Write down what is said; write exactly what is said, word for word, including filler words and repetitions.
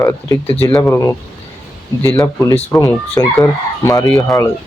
अतिरिक्त जिल्हा प्रमुख जिल्हा पोलीस प्रमुख शंकर मारिहाळ.